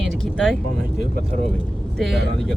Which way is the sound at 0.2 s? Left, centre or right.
Centre.